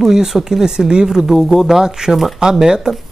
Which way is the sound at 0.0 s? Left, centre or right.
Centre.